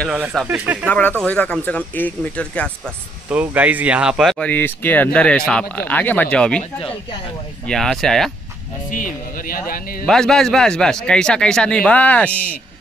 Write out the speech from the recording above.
वाला सांप देखिए। इतना बड़ा तो होएगा कम से कम 1 मीटर के आसपास। तो गाइज यहाँ पर इसके अंदर है सांप, आगे मत जाओ अभी। यहाँ से आया। बस बस बस बस, कैसा कैसा नहीं, बस।